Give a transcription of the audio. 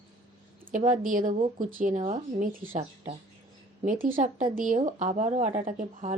এবার দিয়ে দেবো কুচিয়ে নেওয়া মেথি শাকটা। মেথি শাকটা দিয়েও আবারও আটাটাকে ভালো।